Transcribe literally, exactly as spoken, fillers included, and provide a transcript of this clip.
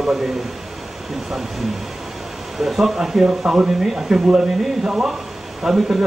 Berbagai instansi. Besok akhir tahun ini, akhir bulan ini, insya Allah kami kerja.